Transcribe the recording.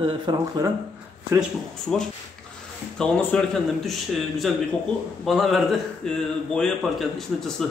Ferahlık veren fresh bir kokusu var. Tavana sürerken de müthiş güzel bir koku bana verdi. Boya yaparken işin açıkçası.